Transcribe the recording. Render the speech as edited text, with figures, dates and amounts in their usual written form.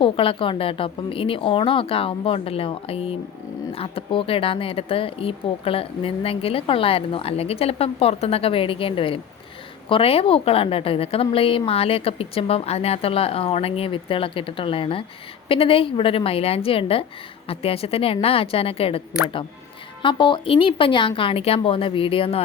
പൂക്കളൊക്കെ ഉണ്ട് കേട്ടോ. അപ്പം ഇനി ഓണമൊക്കെ ആകുമ്പോൾ ഉണ്ടല്ലോ ഈ അത്തപ്പൂവൊക്കെ ഇടാൻ നേരത്ത് ഈ പൂക്കൾ നിന്നെങ്കിൽ കൊള്ളായിരുന്നു. അല്ലെങ്കിൽ ചിലപ്പം പുറത്തുനിന്നൊക്കെ മേടിക്കേണ്ടി വരും. കുറേ പൂക്കളുണ്ട് കേട്ടോ. ഇതൊക്കെ നമ്മൾ ഈ മാലയൊക്കെ പിച്ചുമ്പം അതിനകത്തുള്ള ഉണങ്ങിയ വിത്തുകളൊക്കെ ഇട്ടിട്ടുള്ളതാണ്. പിന്നെ ദേ ഇവിടെ ഒരു മൈലാഞ്ചി ഉണ്ട്. അത്യാവശ്യത്തിന് എണ്ണ കാച്ചാനൊക്കെ എടുക്കും കേട്ടോ. അപ്പോൾ ഇനിയിപ്പം ഞാൻ കാണിക്കാൻ പോകുന്ന വീഡിയോ എന്ന്